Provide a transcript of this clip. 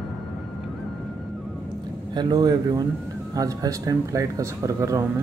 Hello everyone, आज first time flight का सफ़र कर रहा हूँ मैं।